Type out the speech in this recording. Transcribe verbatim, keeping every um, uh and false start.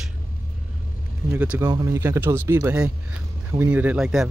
And you're good to go. I mean, you can't control the speed, but hey, we needed it like that.